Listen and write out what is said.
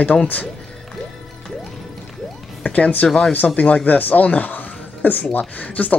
I can't survive something like this. Oh no. It's just a